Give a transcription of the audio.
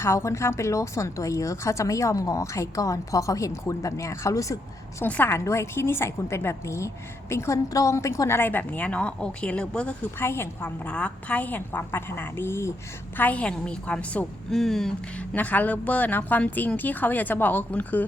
เขาค่อนข้างเป็นโลกส่วนตัวเยอะ เขาจะไม่ยอมง้อใครก่อน พอเขาเห็นคุณแบบเนี้ยเขารู้สึกสงสารด้วยที่นิสัยคุณเป็นแบบนี้ เป็นคนตรง เป็นคนอะไรแบบเนี้ยเนาะ โอเค Lover ก็คือไพ่แห่งความรัก ไพ่แห่งความปรารถนาดี ไพ่แห่งมีความสุข นะคะ Lover นะ ความจริงที่เขาอยากจะบอกกับคุณคือ